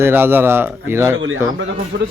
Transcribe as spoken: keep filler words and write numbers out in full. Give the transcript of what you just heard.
রাজারা এরা আমরা যখন ছোট।